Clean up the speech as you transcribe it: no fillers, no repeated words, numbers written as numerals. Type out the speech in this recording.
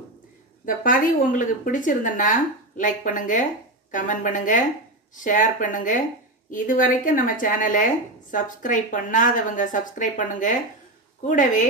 இந்த பதிவு உங்களுக்கு பிடிச்சிருந்தன்னா லைக் பண்ணுங்க, கமெண்ட் பண்ணுங்க, ஷேர் பண்ணுங்க. இது வரைக்கும் நம்ம சேனலை சப்ஸ்கிரைப் பண்ணாதவங்க சப்ஸ்கிரைப் பண்ணுங்க. கூடவே